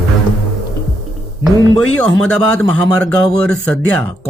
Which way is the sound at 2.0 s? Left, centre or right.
Centre.